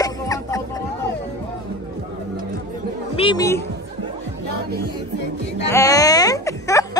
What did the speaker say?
Mimi. Eh?